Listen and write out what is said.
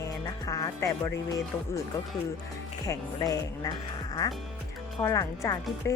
นะคะ แต่บริเวณตรงอื่นก็คือแข็งแรงนะคะ พอหลังจากที่เป้